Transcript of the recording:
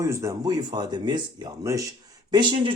O yüzden bu ifademiz yanlış. Beşinci.